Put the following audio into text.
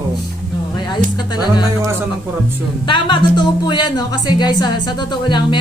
Okay, ayos ka talaga. Para maiwasan ng korupsyon. Tama, totoo po yan, no? Kasi guys, sa totoo lang,